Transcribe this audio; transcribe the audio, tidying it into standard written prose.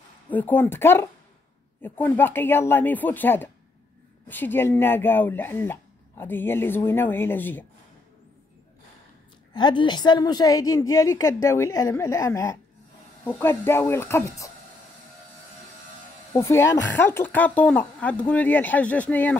ويكون ذكر، يكون باقي يلاه ما يفوتش هذا، ماشي ديال الناقة ولا لا، هذه هي اللي زوينة وعلاجيه. هاد اللحسه المشاهدين ديالي كداوي الأمعاء وكداوي القبط، وفيها نخلة القاطونه. عاد تقولوا لي الحاجة شنو هي؟